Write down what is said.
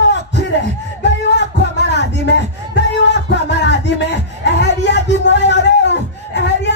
Mokire Ngai wakwa marathime, Ngai wakwa marathime. Eheria thimũ ĩyo rĩu, eheria.